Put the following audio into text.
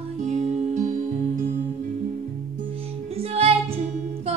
You. Is waiting.